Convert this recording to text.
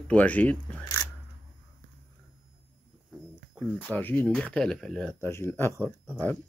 طواجين، كل طاجين يختلف على الطاجين الآخر طبعا.